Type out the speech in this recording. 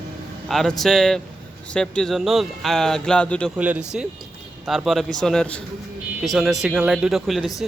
আর হচ্ছে সেফটির জন্য গ্লাস দুটো খুলে দিচ্ছি, তারপরে পিছনের সিগন্যাল লাইট দুটো খুলে দিচ্ছি।